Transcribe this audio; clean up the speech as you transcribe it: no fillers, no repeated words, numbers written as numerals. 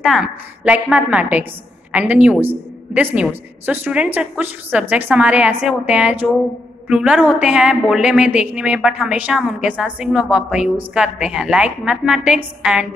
Them, like mathematics and the news, this news. So students, कुछ subjects हमारे ऐसे होते हैं जो प्लूरल होते हैं बोलने में, देखने में, बट हमेशा हम उनके साथ सिंगुलर वर्ब का यूज़ करते हैं, like mathematics and.